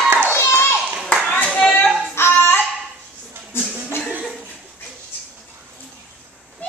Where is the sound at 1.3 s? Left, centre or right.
Left.